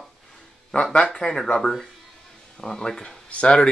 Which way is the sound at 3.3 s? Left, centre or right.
Left.